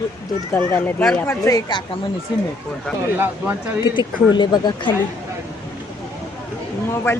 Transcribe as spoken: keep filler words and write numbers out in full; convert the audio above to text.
दूधगंगा नदी आहे आपली. काका म्हणे. किती खोल आहे बघा खाली. मोबाईल.